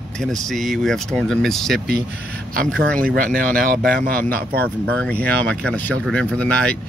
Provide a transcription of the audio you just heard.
Tennessee. We have storms in Mississippi. I'm currently right now in Alabama. I'm not far from Birmingham. I kind of sheltered in for the night.